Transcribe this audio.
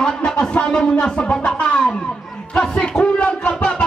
Lahat na kasama mo na sa Bataan. Kasi kulang ka pa.